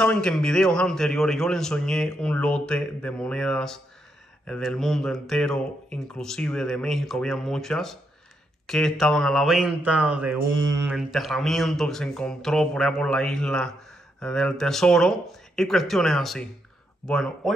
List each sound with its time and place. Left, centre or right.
0.0 s speech: centre
10.3 s mantra: right
10.9 s speech: centre